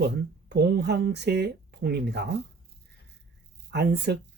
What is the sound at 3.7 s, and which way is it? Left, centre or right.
Speech, right.